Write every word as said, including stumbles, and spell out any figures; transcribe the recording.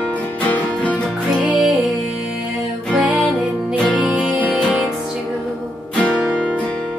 Will clear when it needs to.